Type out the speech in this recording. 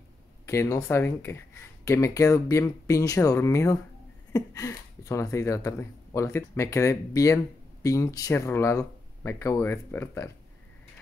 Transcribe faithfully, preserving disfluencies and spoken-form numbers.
Que no saben que, que me quedo bien pinche dormido. Son las seis de la tarde o las siete. Me quedé bien pinche rolado. Me acabo de despertar.